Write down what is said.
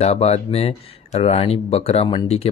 अहमदाबाद में रानी बकरा मंडी के।